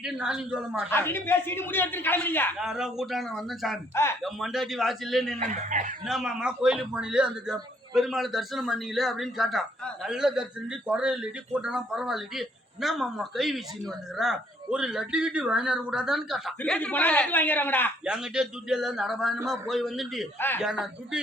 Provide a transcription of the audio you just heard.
நானும் சொல்ல மாட்டேன் அப்படின்னு பேசிட்டு முடிவு எடுத்து கிளம்புறீங்க. யாரோ கூட்டான வந்தேன் சாமி. என் மண்டாட்டி வாசல்லே நின்னு, என்ன மாமா கோயிலுக்கு போனீங்களே, அந்த பெருமாளை தரிசனம் பண்ணீங்களே அப்படின்னு கேட்டான். நல்ல தரிசனம், குறை இல்லடி, கூட்டம்லாம் பரவாயில்லடி. என்ன மாமா கை வீசின்னு வந்துக்கிறேன், ஒரு லட்டு கிட்டு வாங்கினார கூடாதான்னு கேட்டான். திருப்பதி போனா லட்டு வாங்கிறாங்கடா. என்கிட்ட துட்டு எல்லாம் நடபாயனமா போய் வந்துட்டு, ஏன்னா துட்டு.